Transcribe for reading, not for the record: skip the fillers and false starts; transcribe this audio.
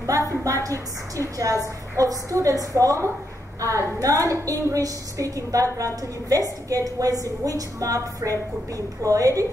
Mathematics teachers of students from a non-English speaking background to investigate ways in which MapFrame could be employed.